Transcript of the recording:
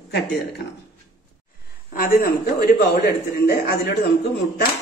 Cut ചെയ്തെടുക്കണം. ആദ്യം നമുക്ക് ഒരു ബൗൾ എടുത്തിട്ടുണ്ട്. അതിലോട്ട് നമുക്ക് മുട്ട